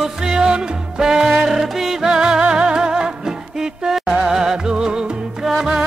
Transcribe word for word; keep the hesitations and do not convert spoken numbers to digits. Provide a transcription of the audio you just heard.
Ilusión perdida y te nunca más.